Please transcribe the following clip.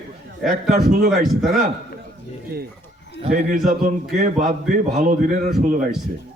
একটা সুযোগ আসছে, তাই না? সেই নির্যাতনকে বাদ দিয়ে ভালো দিনের সুযোগ আসছে।